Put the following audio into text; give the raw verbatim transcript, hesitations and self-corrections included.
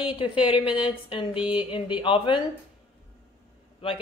To thirty minutes in the in the oven. Like.